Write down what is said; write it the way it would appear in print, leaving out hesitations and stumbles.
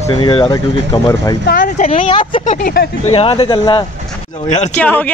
से नहीं जा रहा क्योंकि कमर भाई। कहाँ से चलना है? यहाँ से चलना है। तो यहाँ से चलना। जाओ यार, क्या हो गया?